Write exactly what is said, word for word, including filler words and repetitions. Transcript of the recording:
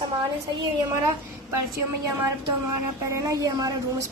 सामान है, सही है। ये हमारा परफ्यूम है, ये हमारा तो हमारा पहले ना ये हमारा रूम।